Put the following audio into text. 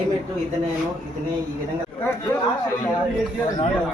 మెట్టు ఇతనే ఈ విధంగా.